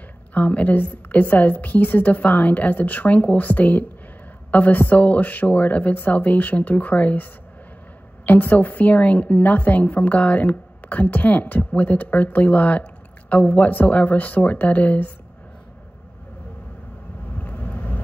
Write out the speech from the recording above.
It says peace is defined as the tranquil state of a soul assured of its salvation through Christ, and so fearing nothing from God and content with its earthly lot of whatsoever sort that is.